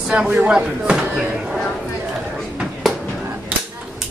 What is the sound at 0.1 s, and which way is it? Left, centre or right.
Speech, centre.